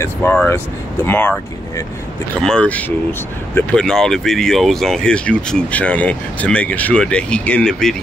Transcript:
As far as the marketing, the commercials, the putting all the videos on his YouTube channel to making sure that he in the video.